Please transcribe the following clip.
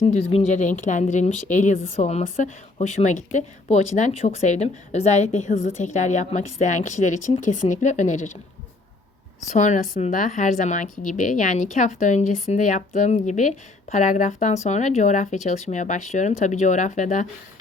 Düzgünce renklendirilmiş el yazısı olması hoşuma gitti. Bu açıdan çok sevdim. Özellikle hızlı tekrar yapmak isteyen kişiler için kesinlikle öneririm. Sonrasında her zamanki gibi, yani 2 hafta öncesinde yaptığım gibi paragraftan sonra coğrafya çalışmaya başlıyorum. Tabii coğrafyada